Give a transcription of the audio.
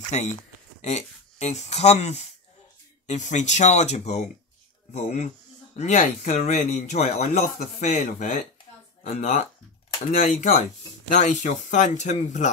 See, it comes, it's rechargeable, and yeah, you're gonna really enjoy it. I love the feel of it, and that. And there you go. That is your Phantom Black.